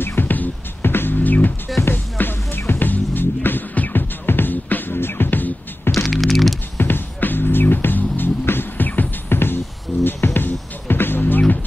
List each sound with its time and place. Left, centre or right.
0.0 s music: left
6.0 s typing: centre
6.8 s music: left